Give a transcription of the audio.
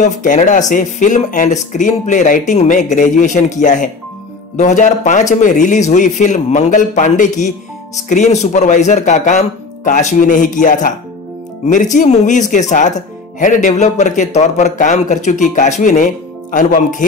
Of Canada से film and screen play writing में graduation किया है। 2005 में रिलीज हुई फिल्म मंगल पांडे की स्क्रीन सुपरवाइजर का काम काशवी ने ही किया था। मिर्ची मूवीज के साथ हेड डेवलपर के तौर पर काम कर चुकी काशवी ने अनुपम खेर।